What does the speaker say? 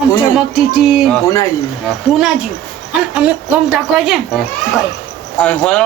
આમ ચમકતી હતી. હોનાજી. હોનાજી. અને અમે આમ તાકવા છે ને ગઈ. અને.